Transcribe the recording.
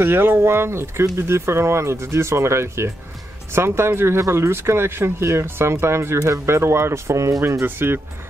The yellow one, it could be different one, it's this one right here. Sometimes you have a loose connection here, sometimes you have bad wires for moving the seat.